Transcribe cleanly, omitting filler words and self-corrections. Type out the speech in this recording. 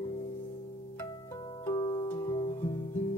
(no speech)